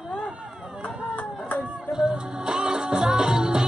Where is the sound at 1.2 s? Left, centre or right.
Left.